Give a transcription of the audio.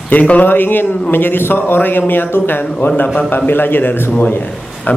Jadi kalau ingin menjadi seorang yang menyatukan, oh tidak apa-apa, ambil aja dari semuanya.